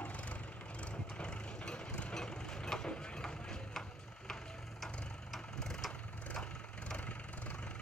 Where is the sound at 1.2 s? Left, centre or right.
Centre.